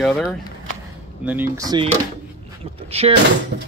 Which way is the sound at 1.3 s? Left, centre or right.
Centre.